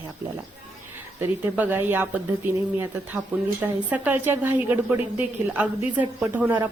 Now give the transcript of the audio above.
आपल्याला. तर इथे बघा, या पद्धतीने मी आता थापून घेत आहे. सकाळच्या घाई गडबडीत देखील अगदी झटपट होणारा.